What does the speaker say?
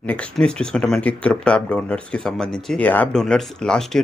Next news చూసుకుంటే మనకి crypto app డౌన్లోడ్స్కి సంబంధించి ఈ app downloads last year.